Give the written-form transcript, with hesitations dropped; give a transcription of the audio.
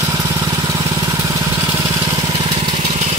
(no speech)